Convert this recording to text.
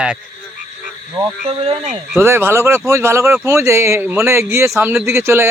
এক রক্ত বেরোয় না। তোদের ভালো করে খোঁজ, ভালো করে খোঁজ, মনে গিয়ে সামনের দিকে চলে।